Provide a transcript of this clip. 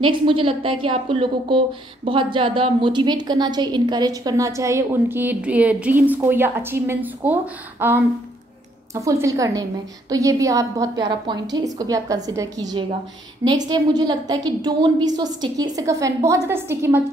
Next, मुझे लगता है कि आपको लोगों को बहुत ज़्यादा मोटिवेट करना चाहिए, इनकरेज करना चाहिए उनकी ड्रीम्स को या अचीवमेंट्स को फुलफिल करने में। तो ये भी आप बहुत प्यारा पॉइंट है, इसको भी आप कंसिडर कीजिएगा। नेक्स्ट है, मुझे लगता है कि don't be so sticky sycophant, बहुत ज़्यादा स्टिकी मत।